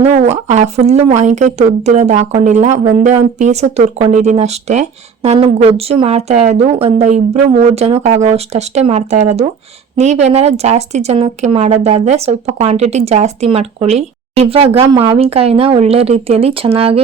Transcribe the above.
ನಾನು ಫುಲ್ಲು ಮಾವಿನಕಾಯಿ ತುರಿದಿರೋದು ಹಾಕೊಂಡಿಲ್ಲ, ಒಂದೇ ಒಂದು ಪೀಸು ತುರ್ಕೊಂಡಿದ್ದೀನಿ ಅಷ್ಟೇ. ನಾನು ಗೊಜ್ಜು ಮಾಡ್ತಾ ಇರೋದು ಒಂದು 2-3 ಜನಕ್ಕೆ ಆಗೋವಷ್ಟಷ್ಟೇ ಮಾಡ್ತಾ ಇರೋದು. ನೀವೇನಾರ ಜಾಸ್ತಿ ಜನಕ್ಕೆ ಮಾಡೋದಾದರೆ ಸ್ವಲ್ಪ ಕ್ವಾಂಟಿಟಿ ಜಾಸ್ತಿ ಮಾಡ್ಕೊಳ್ಳಿ. ಇವಾಗ ಮಾವಿನಕಾಯಿನ ಒಳ್ಳೆ ರೀತಿಯಲ್ಲಿ ಚೆನ್ನಾಗಿ.